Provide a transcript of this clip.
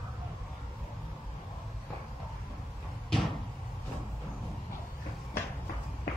(no speech)